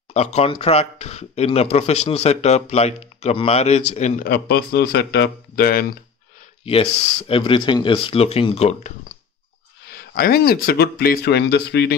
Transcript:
a contract in a professional setup, like a marriage in a personal setup, then yes, everything is looking good. I think it's a good place to end this reading.